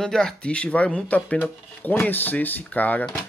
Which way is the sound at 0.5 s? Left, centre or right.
Left.